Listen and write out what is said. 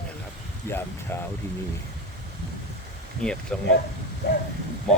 นะครับ ยามเช้าที่นี่ เงียบสงบ เหมาะ